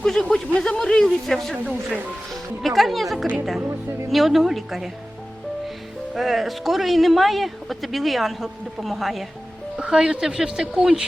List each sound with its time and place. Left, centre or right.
0.0 s a sound: centre
2.3 s speech: centre
6.1 s speech: centre
9.7 s speech: centre